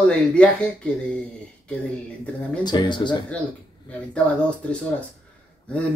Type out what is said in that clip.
Del viaje que del entrenamiento, la verdad, era lo que me aventaba 2, 3 horas.